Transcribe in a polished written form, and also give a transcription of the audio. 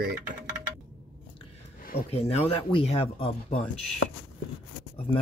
Great. Okay, now that we have a bunch of